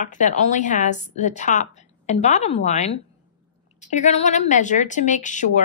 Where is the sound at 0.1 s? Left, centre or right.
Centre.